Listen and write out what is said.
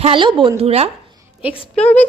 Hello বন্ধুরা, explore.